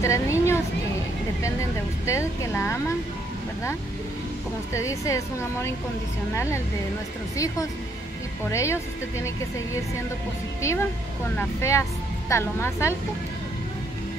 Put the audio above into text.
Tres niños que dependen de usted, que la aman, ¿verdad? Como usted dice, es un amor incondicional el de nuestros hijos y por ellos usted tiene que seguir siendo positiva, con la fe hasta lo más alto.